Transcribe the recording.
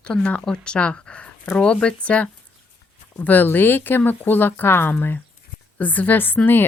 На очах робиться великими кулаками. З весни.